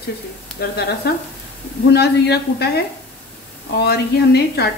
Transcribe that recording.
अच्छे से दरदरा सा भुना ज़ीरा कूटा है। और ये हमने चाट।